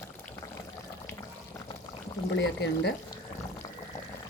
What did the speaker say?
ഉപ്പും പുളിയൊക്കെ ഉണ്ട്.